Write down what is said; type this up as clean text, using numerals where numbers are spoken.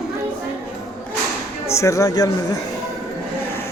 Serra gelmedi.